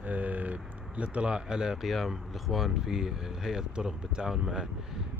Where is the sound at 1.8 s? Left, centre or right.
Centre.